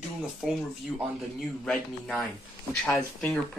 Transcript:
Doing a phone review on the new Redmi 9, which has fingerprint.